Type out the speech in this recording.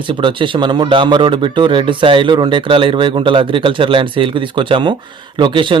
ఇప్పుడు వచ్చేసి మనము damar road bit, red soil, 2 ఎకరాల 20 గుంటల అగ్రికల్చర్ ల్యాండ్ సేల్కి తీసుకొచ్చాము. లొకేషన్.